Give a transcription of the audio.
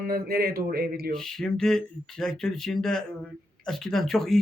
Nereye doğru evriliyor? Şimdi sektör içinde eskiden çok iyi.